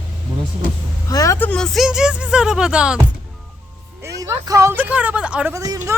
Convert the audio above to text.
Burası dostum. Hayatım, nasıl ineceğiz biz arabadan? Eyvah, kaldık arabada. Arabada 24.